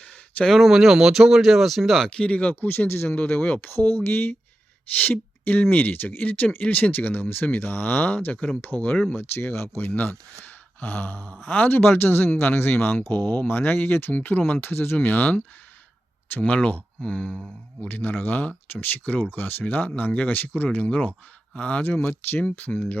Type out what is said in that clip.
자, 요놈은요, 모촉을 재봤습니다. 길이가 9cm 정도 되고요. 폭이 11mm, 즉 1.1cm가 넘습니다. 자, 그런 폭을 멋지게 갖고 있는 아주 발전성 가능성이 많고, 만약 이게 중투로만 터져주면 정말로 우리나라가 좀 시끄러울 것 같습니다. 난계가 시끄러울 정도로 아주 멋진 품종.